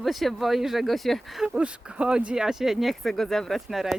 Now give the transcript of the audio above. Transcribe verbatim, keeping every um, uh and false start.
Bo się boi, że go się uszkodzi, a się nie chce go zebrać na razie.